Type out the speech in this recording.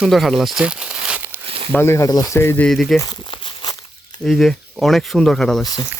সুন্দর কাঁঠাল আসছে, ভালোই কাঁঠাল আসছে। এই যে এইদিকে, এই যে অনেক সুন্দর কাঁঠাল আসছে।